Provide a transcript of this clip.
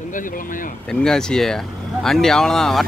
தென்காசியே அண்டி அவ்வளோதான்.